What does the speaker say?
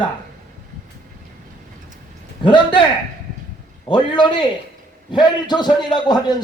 그런데 언론이 헬조선이라고 하면서.